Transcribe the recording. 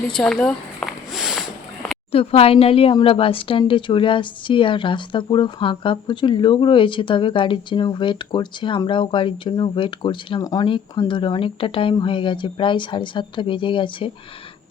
চলো। তো ফাইনালি আমরা বাস স্ট্যান্ডে চলে আসছি, আর রাস্তা পুরো ফাঁকা, প্রচুর লোক রয়েছে, তবে গাড়ির জন্য ওয়েট করছে। আমরাও গাড়ির জন্য ওয়েট করছিলাম অনেকক্ষণ ধরে, অনেকটা টাইম হয়ে গেছে, প্রায় 7:30 বেজে গেছে।